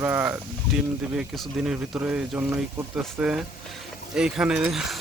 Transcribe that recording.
ডিম দিবে কিছুদিনের ভিতরে, এই জন্যই করতেছে। এইখানে।